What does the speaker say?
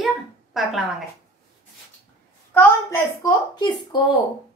பார்க்கலாம் வாங்க. Gown plus கோ கிஸ்கோ.